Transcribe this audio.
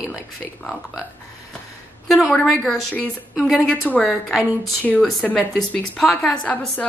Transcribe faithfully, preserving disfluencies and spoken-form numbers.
Like fake milk, but I'm gonna order my groceries. I'm gonna get to work. I need to submit this week's podcast episode.